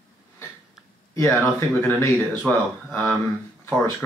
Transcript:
Yeah, and I think we're going to need it as well. Forest